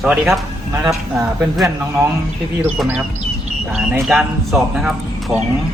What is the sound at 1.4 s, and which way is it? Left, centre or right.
Speech, centre.